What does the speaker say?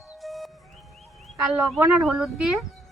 আর লবণ আর হলুদ দিয়ে।